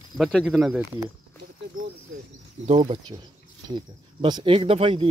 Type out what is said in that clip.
बच्चे कितने देती है? बच्चे दो देते हैं। दो बच्चे, ठीक है। बस एक दफ़ा ही दी।